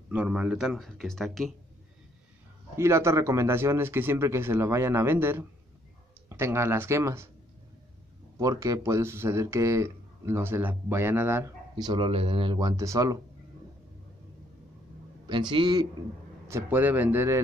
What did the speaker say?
normal de Thanos, el que está aquí. Y la otra recomendación es que siempre que se lo vayan a vender, tengan las gemas, porque puede suceder que no se las vayan a dar y solo le den el guante solo. En sí se puede vender.